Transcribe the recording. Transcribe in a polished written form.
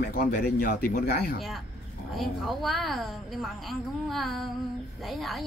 Mẹ con về đây nhờ tìm con gái hả? Dạ. Em khổ quá, đi mần ăn cũng để ở.